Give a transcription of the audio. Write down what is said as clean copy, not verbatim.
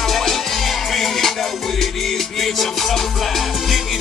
You know what it is, bitch, I'm so fly. Getting